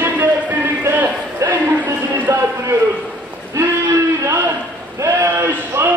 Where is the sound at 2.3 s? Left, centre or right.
Right.